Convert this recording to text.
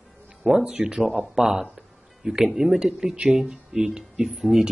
Once you draw a path, you can immediately change it if needed.